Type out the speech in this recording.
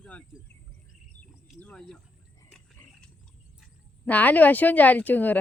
നാല് വശവും ചാലിച്ചു എന്ന് പറ.